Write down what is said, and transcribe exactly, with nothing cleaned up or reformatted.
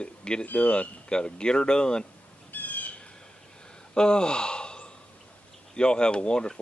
Get it done. Gotta get her done. Oh, y'all have a wonderful